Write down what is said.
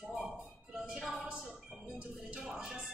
그런 실험을 할 수 없는 점들이 조금 아쉬웠습니다.